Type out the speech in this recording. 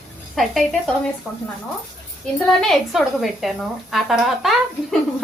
Set అయితే తోమేసుకుంటున్నాను. ఇందులోనే eggs ఉడకబెట్టాను. ఆ తర్వాత.